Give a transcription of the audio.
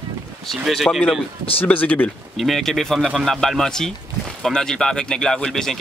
Si l bezwen kenbe l. Si l bezwen kenbe l. Li menm kenbe fanm nan, fanm nan ap ba l manti. Fanm nan di l pa avèk nèg la vre, l bezwen.